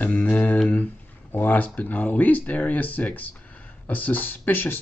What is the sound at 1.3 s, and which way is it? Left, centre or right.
Speech, left.